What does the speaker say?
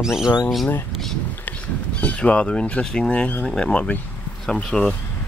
Something growing in there. Looks rather interesting there. I think that might be some sort of